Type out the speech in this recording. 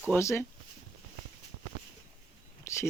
Кози. Всі.